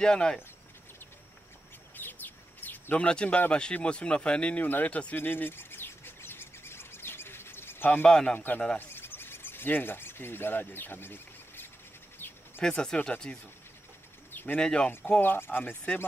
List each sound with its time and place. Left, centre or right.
0.0 s speech: centre
2.0 s bird: left
3.6 s speech: centre
5.1 s bird: left
8.0 s speech: centre
8.7 s a sound: left
12.6 s speech: centre
14.3 s bird: left
14.6 s speech: centre
15.1 s speech: left